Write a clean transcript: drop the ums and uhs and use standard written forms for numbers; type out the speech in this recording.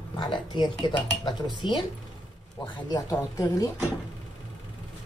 معلقتين كده بتروسين واخليها تقعد تغلي.